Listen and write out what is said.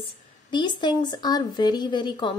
These things are very, very common.